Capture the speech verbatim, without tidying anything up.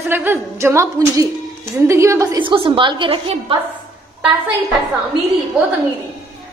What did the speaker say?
ऐसा लगता है जमा पूंजी जिंदगी में, बस इसको संभाल के रखें, बस पैसा ही पैसा, अमीरी, बहुत अमीरी।